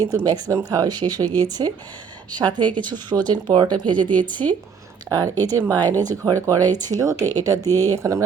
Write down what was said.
কিন্তু ম্যাক্সিমাম খাওয়া শেষ হয়ে গিয়েছে। সাথে কিছু ফ্রোজেন পরোটা ভেজে দিয়েছি। আর এই যে মায়োনিজ ঘরে করাই ছিল, তো এটা দিয়েই এখন আমরা।